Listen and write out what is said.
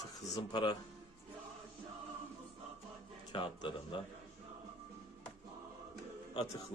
Zımpara kağıtlarında atık.